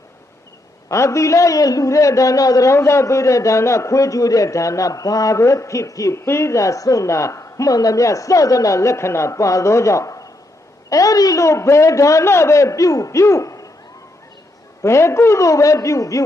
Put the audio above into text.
အာသီလရင်လှူတဲ့ဒါန၊ သူတောင်းစားပေးတဲ့ဒါန၊ ခွေးကျွေးတဲ့ဒါန၊ ဘာပဲဖြစ်ဖြစ် ပေးတာစွန့်တာမှန်သမျှ စဇနလက္ခဏာပါသောကြောင့် အဲ့ဒီလိုဘယ်ဒါနပဲပြုပြု ဘယ်ကုသိုလ်ပဲပြုပြု။